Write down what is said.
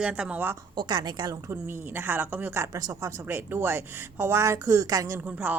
อนแต่มองว่าโอกาสในการลงทุนมีนะคะแล้วก็มีโอกาสประสบความสำเร็จด้วย เพราะว่าคือการเงินคุณพร้อม